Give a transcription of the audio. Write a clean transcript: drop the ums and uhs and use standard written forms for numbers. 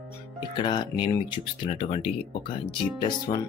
ఇక్కడ నేను మీకు చూపిస్తున్నటువంటి ఒక G+1.